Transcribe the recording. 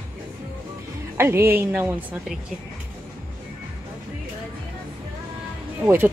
Олейна вон, смотрите. Ой, тут.